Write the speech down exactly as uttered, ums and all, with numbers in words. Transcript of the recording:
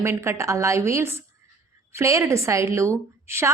Cut alloy wheels, flared సైడ్లు.